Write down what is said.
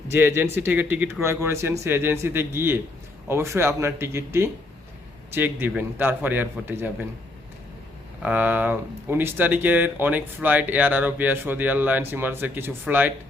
যে এজেন্সি থেকে টিকিট ক্রয় করেছেন সেই এজেন্সিতে গিয়ে অবশ্যই আপনার টিকিটটি চেক দিবেন, তারপর এয়ারপোর্টে যাবেন। 19 তারিখের অনেক flight, air Arabia, Saudi airlines, এমিরেটসের কিছু ফ্লাইট।